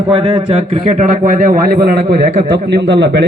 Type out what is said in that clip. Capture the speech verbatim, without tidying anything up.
ಹೋದೆ, ಕ್ರಿಕೆಟ್ ಆಡಕ್ ಹೋದೆ, ವಾಲಿಬಾಲ್ ಆಡಕ್ ಹೋದೆ. ಯಾಕೆ ತಪ್ಪು ನಿಮ್ದಲ್ಲ. ಬೆಳೆ.